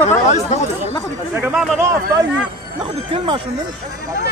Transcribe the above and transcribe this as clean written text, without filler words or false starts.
ناخد يا جماعة ما نقف طيب. ناخد الكلمة عشان نمشي.